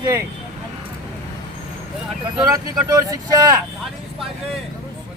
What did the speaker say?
कठोरातली कठोर शिक्षा.